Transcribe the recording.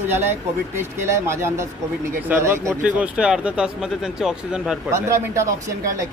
झालाय, Covid test केलाय, माझ्या अंदाज कोविड निगेटिव्ह. सर्वात मोठी गोष्ट आहे, अर्धा तासमध्ये त्यांचे ऑक्सिजन बाहेर पडले. 15 मिनिटात ऑक्सिजन काढलाय.